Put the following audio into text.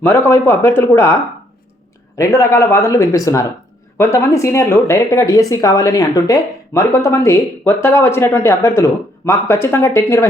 మరొక వైపు అభ్యర్థులు కూడా రెండు రకాల వాదనలు వినిపిస్తున్నారు. కొంతమంది సీనియర్లు డైరెక్ట్గా డిఎస్సి కావాలని అంటుంటే, మరికొంతమంది కొత్తగా వచ్చినటువంటి అభ్యర్థులు మాకు ఖచ్చితంగా టెట్.